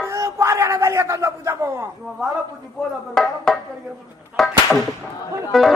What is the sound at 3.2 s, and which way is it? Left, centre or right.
Music, centre.